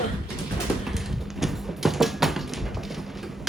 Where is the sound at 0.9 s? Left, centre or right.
Centre.